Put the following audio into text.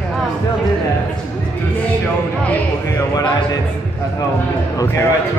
I still did that to show the people here what I did at home. Okay. Here I